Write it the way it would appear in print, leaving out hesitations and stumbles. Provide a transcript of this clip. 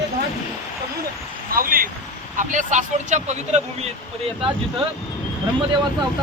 घाट चढून माऊली आपल्या सासवडच्या पवित्र भूमीमध्ये येतात, जिथं ब्रह्मदेवाचा अवतार.